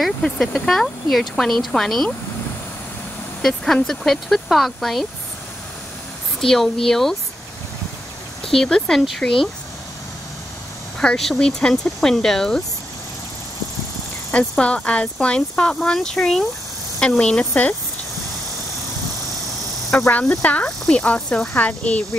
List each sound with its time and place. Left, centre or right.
0.0 s speech: centre
3.4 s speech: centre
6.4 s speech: centre
8.5 s speech: centre
11.0 s speech: centre
14.3 s speech: centre
20.1 s speech: centre